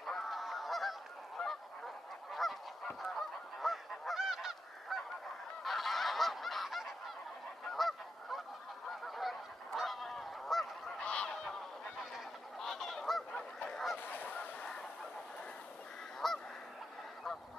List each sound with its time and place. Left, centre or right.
0.0 s goose: centre
3.6 s goose: centre
11.0 s goose: centre
12.5 s goose: centre
13.9 s goose: left
14.6 s fowl: centre
16.2 s goose: centre